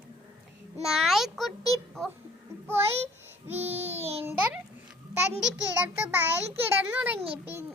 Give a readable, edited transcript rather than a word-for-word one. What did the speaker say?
നായ്ക്കുട്ടി പോയി വീണ്ടും തന്റെ കിടത്തുപായിൽ കിടന്നുറങ്ങി.